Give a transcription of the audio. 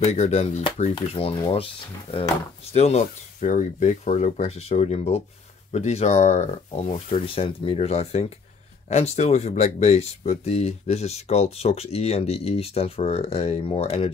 Bigger than the previous one was. Still not very big for a low pressure sodium bulb, but these are almost 30 centimeters, I think. And still with a black base, but this is called SOXE, and the E stands for a more energy.